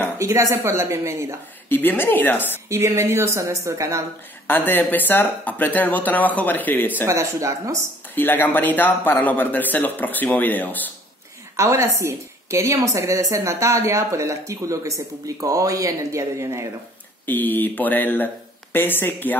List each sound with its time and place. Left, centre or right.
0.2 s a woman's voice: right
1.7 s speech: left
2.7 s a woman's voice: right
4.5 s speech: left
7.1 s a woman's voice: right
8.1 s speech: left
11.5 s a woman's voice: right
17.3 s speech: left